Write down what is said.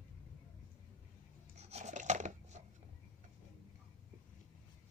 (no speech)